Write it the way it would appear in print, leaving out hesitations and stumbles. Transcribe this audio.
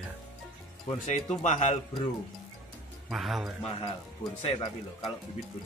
Bonsai itu mahal, bro. Mahal ya? Mahal. Bonsai tapi loh, kalau bibit bonsai.